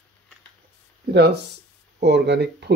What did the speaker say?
Biraz organik pul.